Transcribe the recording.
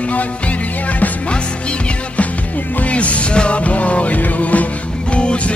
Оперять мозги нет, мы с тобою будем.